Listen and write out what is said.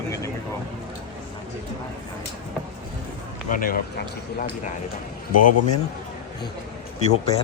เงินยังไม่พอ ว่าไงครับ 30 ตุลาปีหน้าเลยครับ บ่แม่น ปี 68